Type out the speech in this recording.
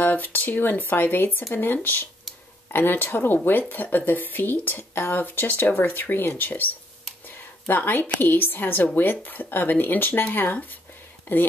Of 2 5/8 of an inch and a total width of the feet of just over 3 inches. The eyepiece has a width of 1.5 inches and the